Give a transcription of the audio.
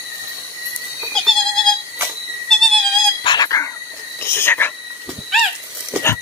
Palakang. Kikika ka.